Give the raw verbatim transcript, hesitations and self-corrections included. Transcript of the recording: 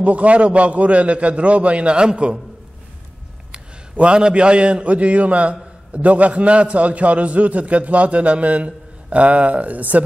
بقارو باقورة لقد روبا إن عمقو. وأنا بيعين أديوما دوغخنات الكارزوت قد بلاطة من.